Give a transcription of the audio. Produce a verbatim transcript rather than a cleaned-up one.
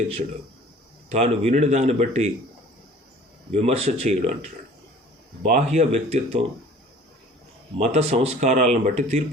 తీర్చడు, తాను వినిన దాన్ని బట్టి విమర్శ చేయడు అంటున్నాడు. బాహ్య వ్యక్తిత్వం, మత సంస్కారాలను బట్టి తీర్పు.